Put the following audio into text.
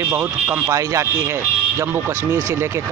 बहुत कम पाई जाती है। जम्मू कश्मीर से लेके।